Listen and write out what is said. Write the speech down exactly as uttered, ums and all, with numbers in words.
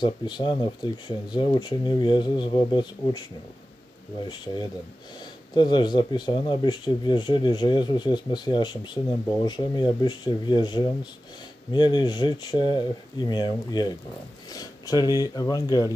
Zapisano w tej księdze, uczynił Jezus wobec uczniów. dwadzieścia jeden. Te zaś zapisano, abyście wierzyli, że Jezus jest Mesjaszem, Synem Bożym, i abyście wierząc mieli życie w imię Jego. Czyli Ewangelia.